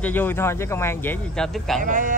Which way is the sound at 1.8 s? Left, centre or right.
Right.